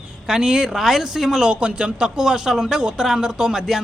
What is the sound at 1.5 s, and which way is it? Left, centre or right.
Speech, right.